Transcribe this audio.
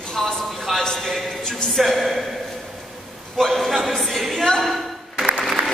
Possibly high standards that you've set. What, you have nothing to say to me now?